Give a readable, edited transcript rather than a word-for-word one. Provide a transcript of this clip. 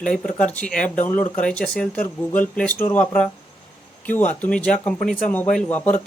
कुठल्याही प्रकारची app download करायची असेल तर Google play store वापरा किंवा तुम्ही ज्या कंपनीचा मोबाईल वापरता.